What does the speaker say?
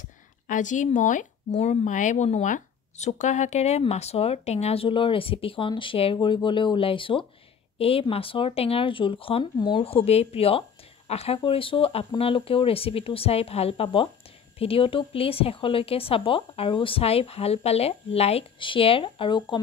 আজি মই মোৰ মায়ে বনোৱা চুকা শাকেৰে মাছৰ টেঙা জোলৰ ৰেচিপিখন শ্বেয়াৰ কৰিবলৈ ওলাইছোঁ। এই মাছৰ টেঙাৰ জোলখন মোৰ খুবেই প্ৰিয়। আশা কৰিছোঁ আপোনালোকেও ৰেচিপিটো চাই ভাল পাব। ভিডিঅ'টো প্লিজ শেষলৈকে চাব আৰু চাই ভাল পালে লাইক, শ্বেয়াৰ আৰু কমেণ্ট।